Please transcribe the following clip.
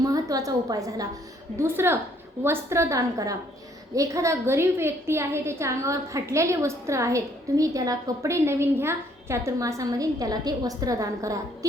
महत्त्वाचा उपाय झाला. दुसरं, वस्त्रदान करा. एखादा गरीब व्यक्ती आहे, त्याच्या अंगावर फाटलेले वस्त्र आहेत, तुम्ही त्याला कपडे नवीन घ्या चातुर्मासामध्ये, त्याला ते वस्त्रदान करा.